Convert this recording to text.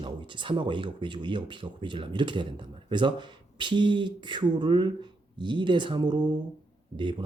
나오겠지. 3하고 A가 곱해지고 2하고 B가 곱해지려면 이렇게 돼야 된단 말이야. 그래서 PQ를 2대 3으로 내분.